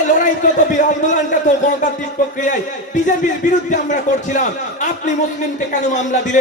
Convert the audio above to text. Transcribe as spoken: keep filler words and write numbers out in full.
লড়াই তো আন্দোলনটা তো গণতান্ত্রিক প্রক্রিয়ায় বিজেপির বিরুদ্ধে আমরা করছিলাম, আপনি মুসলিমকে কেন মামলা দিলেন?